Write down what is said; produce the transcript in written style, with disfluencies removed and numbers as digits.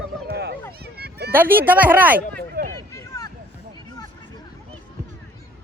Давид, давай грай.